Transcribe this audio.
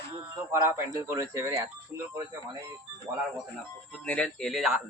মুগ্ধ করা প্যান্ডেল করেছে, এবারে এত সুন্দর করেছে মানে বলার মতো না। প্রস্তুত নিলেন এলে।